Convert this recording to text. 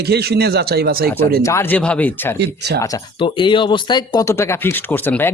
দেখে শুনে যাচাই বাছাই করে যার যেভাবে ইচ্ছা আর কি। ইচ্ছা। আচ্ছা, তো এই অবস্থায় কত টাকা ফিক্সড করছেন ভাই?